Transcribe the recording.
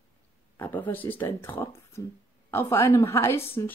Aber was ist ein Tropfen auf einem heißen